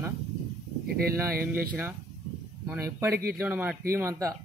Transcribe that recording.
ఎటు వెళ్ళినా ఏం చేసినా మనం ఎప్పటికీ ఇట్లా ఉన్న మన టీం అంతా.